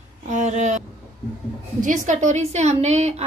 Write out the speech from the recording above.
और जिस कटोरी से हमने